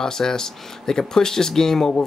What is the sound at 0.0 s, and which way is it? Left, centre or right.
Speech, centre.